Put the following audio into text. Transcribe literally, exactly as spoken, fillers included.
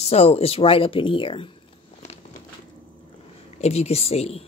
So it's right up in here, if you can see.